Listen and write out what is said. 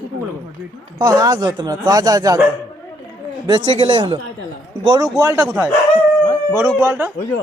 হ্যাঁ, হাঁস ধরতে না, যা যা যা, বেঁচে গেলেই হলো। গরু গোয়ালটা কোথায়? গরু গোয়ালটা?